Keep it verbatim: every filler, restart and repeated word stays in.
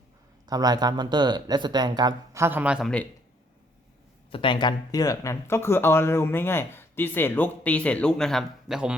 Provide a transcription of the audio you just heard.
ทำลายการ์ด monster และ stand การ์ดถ้าทำลายสำเร็จ stand กันที่เลือกนั้น ก็คือเอาอารมณ์ง่ายๆตีเสร็จลุกตีเสร็จลุกนะครับ แต่ผม